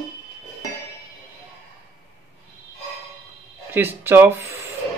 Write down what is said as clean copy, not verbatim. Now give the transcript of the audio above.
Christoph.